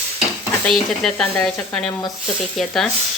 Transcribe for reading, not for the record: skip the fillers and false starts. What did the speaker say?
आता याच्यातल्या तांदळाच्या कण्या मस्तपैकी आता.